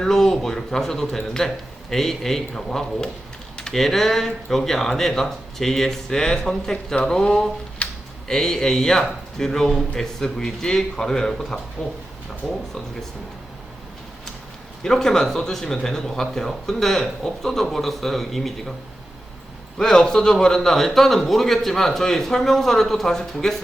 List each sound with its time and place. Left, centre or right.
0.0 s a man's voice: centre
7.8 s a sound: left
8.3 s a man's voice: centre
14.8 s a man's voice: centre
19.8 s a man's voice: centre